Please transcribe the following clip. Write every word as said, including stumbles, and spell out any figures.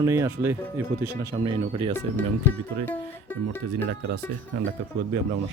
আসলে এই প্রতিষ্ঠানের সামনে এই নৌকাটি আছে, এমনকি ভিতরে এই মুহূর্তে যিনি ডাক্তার আছে, ডাক্তার ফুয়াদ ভাই, আমরা ওনার।